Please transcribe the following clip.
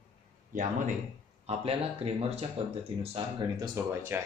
यामध्ये आपल्याला क्रेमरच्या पद्धतीनुसार गणितं सोडवायचे आहे.